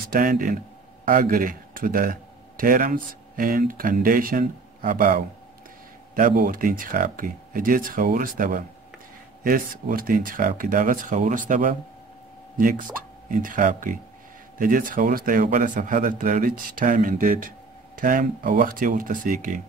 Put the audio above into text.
Understand and agree to the terms and condition above، دا به ورته انتخاب کړئ. د دې څخه وروسته به yes ورته انتخاب کړئ. د هغه څخه وروسته به next انتخاب کړئ. د دې څخه وروسته یو بله صفحه درته راوړي چې time and date، time او وخت یې ورته صحیح کړئ.